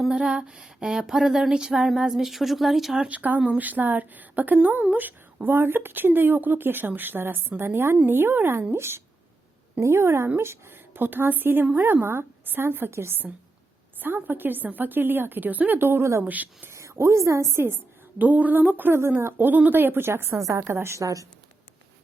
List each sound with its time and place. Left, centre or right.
0.0 s a sound: centre
3.0 s a woman's voice: centre
16.2 s speech: right
16.6 s a woman's voice: right
18.2 s a woman's voice: right